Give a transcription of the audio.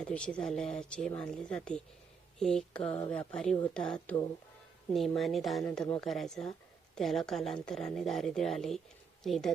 दिवशी झाल्याचे मानले जाते. एक व्यापारी होता. तो नेमाने दानधर्म करायचा. त्याला कालांतराने दारिद्र्य आले. एकदा.